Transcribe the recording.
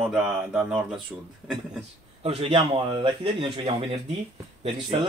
Da nord al sud. Allora ci vediamo alla Fidelity, noi ci vediamo venerdì per l'installazione.